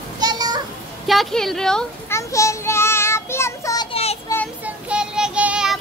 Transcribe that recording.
चलो। क्या खेल रहे हो? हम खेल रहे हैं अभी, हम सोच रहे हैं इसमें हम सब खेल रहे हैं।